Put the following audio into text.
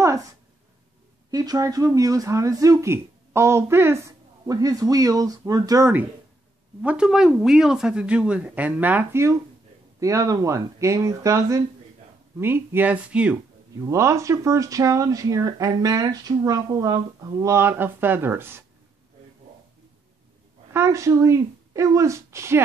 Plus, he tried to amuse Hanazuki. All this when his wheels were dirty. What do my wheels have to do with... And Matthew? The other one, Gaming's cousin? Me? Yes, you. You lost your first challenge here and managed to ruffle up a lot of feathers. Actually, it was Jeff.